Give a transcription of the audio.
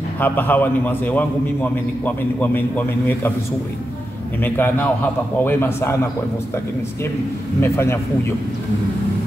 Hapa hawa ni wazee wangu mimi, wameniweka vizuri, nimekaa nao hapa kwa wema sana, kwa hivyo sitaki nisikie mmefanya fujo.